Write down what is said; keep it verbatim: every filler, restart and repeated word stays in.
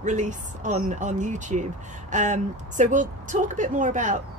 Release on, on YouTube. Um, so we'll talk a bit more about